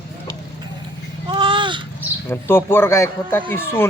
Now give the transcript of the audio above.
तो पोरगा एक होता की सून.